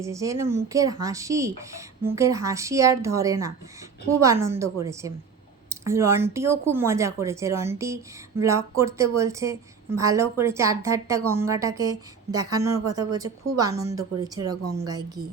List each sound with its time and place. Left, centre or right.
0.0 s speech: centre
14.5 s speech: right
14.8 s speech: centre